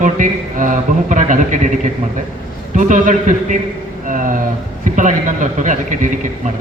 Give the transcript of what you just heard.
14 ಬಹುಪರಾಗ್, ಅದಕ್ಕೆ ಡೆಡಿಕೇಟ್ ಮಾಡಿದೆ. 2015 ಸಿಂಪಲ್ ಆಗಿ ಇನ್ನೊಂದು ಸ್ಟೋರಿ, ಅದಕ್ಕೆ ಡೆಡಿಕೇಟ್ ಮಾಡಿದೆ.